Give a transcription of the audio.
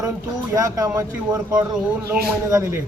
परंतु या कामाची वर्क ऑर्डर होऊन 9 महिने झालेले आहेत.